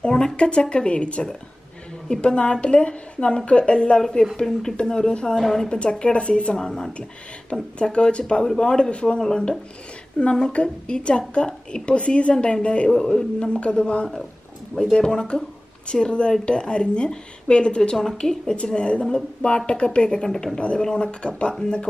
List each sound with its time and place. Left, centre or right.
0.0 s speech: left
4.5 s a man's voice: centre
4.8 s a man's voice: centre
5.7 s speech: left
6.6 s a man's voice: centre